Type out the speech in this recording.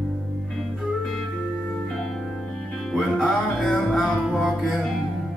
When I am out walking.